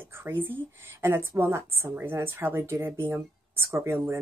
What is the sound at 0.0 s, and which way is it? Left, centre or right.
A woman's voice, right.